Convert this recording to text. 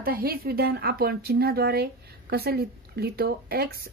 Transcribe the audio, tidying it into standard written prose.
आता हेच विधान आपण चिन्हाद्वारे कसं लिहितो? एक्स.